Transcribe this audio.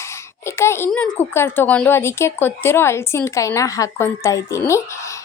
ಈಗ ಇನ್ನೊಂದು ಕುಕ್ಕರ್ ತೊಗೊಂಡು ಅದಕ್ಕೆ ಕೊತ್ತಿರೋ ಹಲ್ಸಿನ್ಕಾಯಿನ ಹಾಕ್ಕೊತಾ ಇದ್ದೀನಿ.